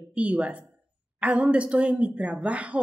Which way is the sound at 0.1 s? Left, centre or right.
Centre.